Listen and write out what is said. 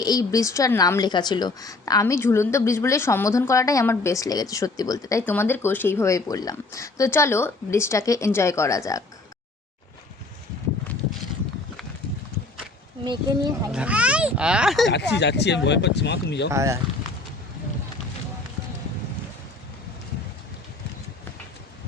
এই ব্রিজটার নাম লেখা ছিল। আমি ঝুলন্ত ব্রিজ বলে সম্বোধন করাটাই আমার বেস্ট লেগেছে সত্যি বলতে, তাই তোমাদেরকেও সেইভাবেই বললাম। তো চলো ব্রিজটাকে এনজয় করা যাক। মেয়েকে নিয়ে যাচ্ছি যাচ্ছি, আমি ভয় পাচ্ছি মা, তুমি যাও। আয় আয়।